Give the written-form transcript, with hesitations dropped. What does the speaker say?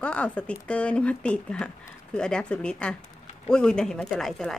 ก็เอาสติกเกอร์นี่มาติดค่ะ คือ adapt สุดฤทธิ์อะอุ้ยอุ้ยเนี่ยเห็นไหมจะไหลจะไหล